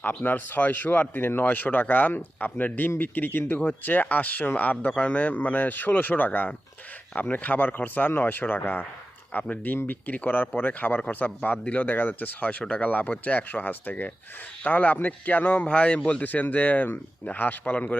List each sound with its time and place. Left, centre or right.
0.0 s speech: left